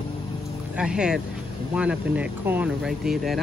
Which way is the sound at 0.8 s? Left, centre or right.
Centre.